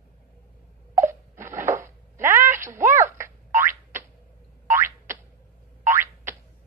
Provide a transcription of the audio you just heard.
Nice work.